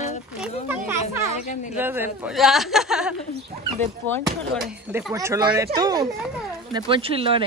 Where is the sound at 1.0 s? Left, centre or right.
Centre.